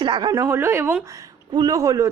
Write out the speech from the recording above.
লাগানো হলো এবং কুলো হলো।